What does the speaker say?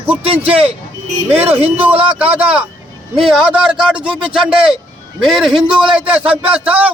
గుర్తించి మీరు హిందువులా కాదా, మీ ఆధార్ కార్డు చూపించండి, మీరు హిందువులైతే చంపేస్తాం.